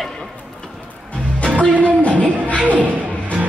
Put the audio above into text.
꿀맛 나는 하늘.